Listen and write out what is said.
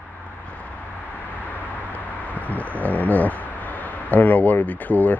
I don't know. I don't know what would be cooler.